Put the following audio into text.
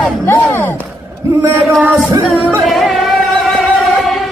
내 가슴에.